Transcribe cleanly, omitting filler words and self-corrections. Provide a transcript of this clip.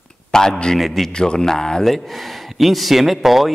Pagine di giornale, insieme poi